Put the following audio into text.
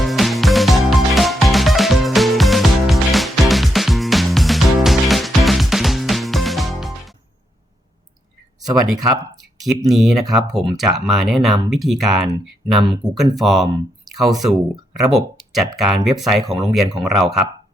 สวัสดีครับ คลิปนี้นะครับผมจะมาแนะนำวิธีการนำ Google Form เข้าสู่ระบบจัดการเว็บไซต์ของโรงเรียนของเราครับ